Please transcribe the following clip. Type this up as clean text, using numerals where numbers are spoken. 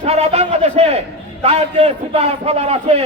সারা বাংলাদেশে তার যে সিপাহ সালার আছে।